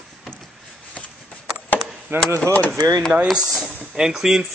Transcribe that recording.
And under the hood, a very nice and clean.